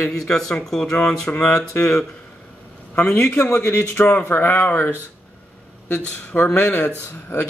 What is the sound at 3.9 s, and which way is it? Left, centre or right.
Speech, left.